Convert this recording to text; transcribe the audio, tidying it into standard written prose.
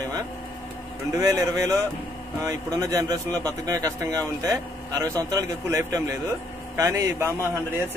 2020లో ఇప్పుడున్న జనరేషన్ లో బతకడమే కష్టంగా ఉంటే 60 సంవత్సరాలకి ఎక్కువ లైఫ్ టైం లేదు. కానీ ఈ బామ్మ 100 ఇయర్స్.